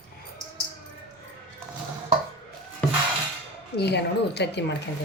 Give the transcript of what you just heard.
ಈಗ ನೋಡು, ತತ್ತಿ ಮಾಡ್ಕೊಂತೀನಿ.